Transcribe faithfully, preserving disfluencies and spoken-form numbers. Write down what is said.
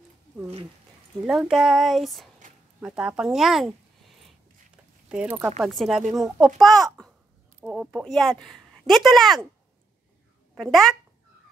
Hmm. Hello guys. Matapang yan. Pero kapag sinabi mo, upo! Uupo yan. Dito lang! Pandak!